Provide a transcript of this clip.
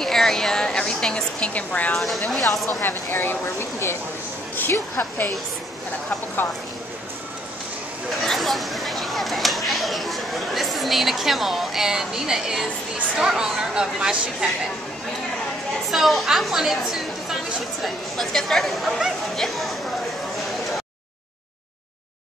Area, everything is pink and brown, and then we also have an area where we can get cute cupcakes and a cup of coffee. Welcome to My Shoe Cafe. Hey. This is Nina Kimmel, and Nina is the store owner of My Shoe Cafe. So I wanted to design a shoe today. Let's get started. Okay. Yeah.